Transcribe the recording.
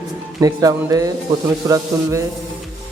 Next রাউন্ডে প্রথমে সুরাজ তুলবে।